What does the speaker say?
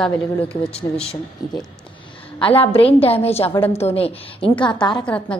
వెలుగులోకి వచ్చిన విషయం ఇదే. అలా బ్రెయిన్ డ్యామేజ్ అవ్వడంతోనే ఇంకా తారకరత్న.